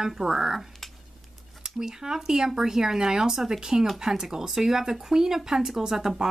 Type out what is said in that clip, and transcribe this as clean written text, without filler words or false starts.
Emperor. We have the Emperor here, and then I also have the King of Pentacles. So you have the Queen of Pentacles at the